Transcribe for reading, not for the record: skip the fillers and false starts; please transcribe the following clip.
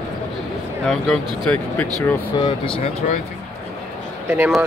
Now I'm going to take a picture of this handwriting. Tenemos.